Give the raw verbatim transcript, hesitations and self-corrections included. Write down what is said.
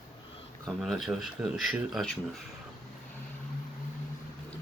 Kamera çalışırken ışığı açmıyor.